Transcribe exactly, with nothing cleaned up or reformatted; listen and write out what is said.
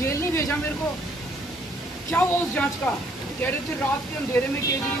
Jail नहीं भेजा मेरे को। क्या हुआ उस जांच का? कह रहे थे रात के अंधेरे में केजरीवाल।